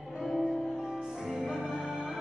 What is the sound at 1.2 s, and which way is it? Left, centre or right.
Music, centre.